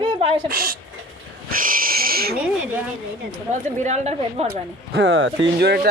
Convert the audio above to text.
বলছে বিড়ালটার পেট ভরবে না। হ্যাঁ, তিনজনেরটা।